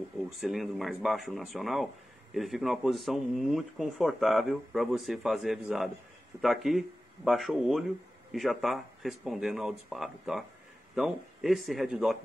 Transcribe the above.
O cilindro mais baixo nacional, ele fica numa posição muito confortável para você fazer a visada. Você está aqui, baixou o olho e já está respondendo ao disparo, tá? Então, esse Red Dot.